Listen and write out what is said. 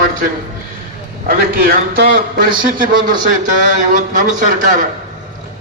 ಮಾಡ್ತೀನಿ. ಅದಕ್ಕೆ ಎಂಥ ಪರಿಸ್ಥಿತಿ ಬಂದ್ರು ಸಹಿತ ಇವತ್ತು ನಮ್ಮ ಸರ್ಕಾರ.